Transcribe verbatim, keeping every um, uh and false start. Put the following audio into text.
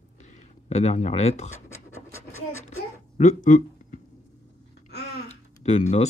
La dernière lettre, le E de noce.